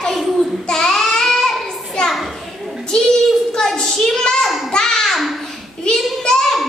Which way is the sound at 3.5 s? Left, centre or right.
Centre.